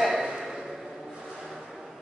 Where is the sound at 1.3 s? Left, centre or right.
Centre.